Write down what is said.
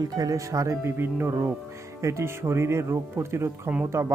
খেলে সারে বিভিন্ন রোগ। এটি শরীরের রোগ প্রতিরোধ ক্ষমতা।